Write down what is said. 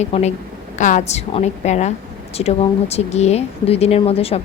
অনেক কাজ, অনেক প্যারা। চিটাগং হচ্ছে গিয়ে 2 দিনের মধ্যে সব।